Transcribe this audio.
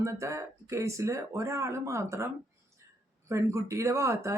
അന്നത്തെ കേസിൽ ഒരാൾ മാത്രം പെൺകുട്ടിയുടെ ഭാഗത്തായി.